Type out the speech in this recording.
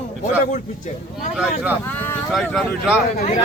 Photo కూడా పిచ్చే. ఇట్రా ఇట్రా ఇట్రా ఇట్రా నువ్వు ఇట్రా.